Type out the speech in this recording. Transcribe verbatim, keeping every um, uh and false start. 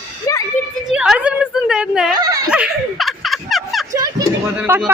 Ya gitti diyor. Hazır mısın Defne? Bak.